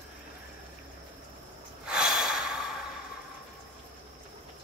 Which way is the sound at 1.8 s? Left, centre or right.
Centre.